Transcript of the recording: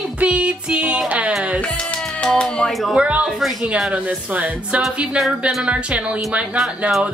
BTS. Oh my god. We're all freaking out on this one. So if you've never been on our channel, you might not know.